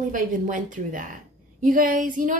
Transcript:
Believe I even went through that. You guys, you know what?